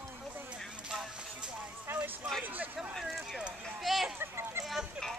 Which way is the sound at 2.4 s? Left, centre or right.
Right.